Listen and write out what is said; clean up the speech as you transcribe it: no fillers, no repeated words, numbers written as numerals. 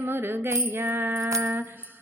முருகையா.